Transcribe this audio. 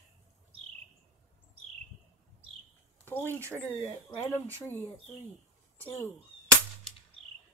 Pulling trigger at random tree at 3, 2.